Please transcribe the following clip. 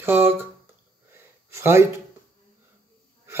Tag.